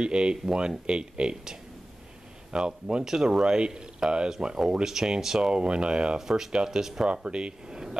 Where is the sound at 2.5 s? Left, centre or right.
Right.